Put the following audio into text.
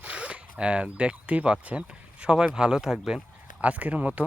দেখতেই পাচ্ছেন। সবাই ভালো থাকবেন। আজকের মতো।